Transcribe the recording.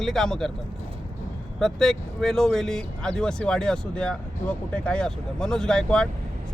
चांगली कामं करतात. प्रत्येक वेलोवेली आदिवासी वाडी असू द्या किंवा कुठे काही असू द्या, मनोज गायकवाड.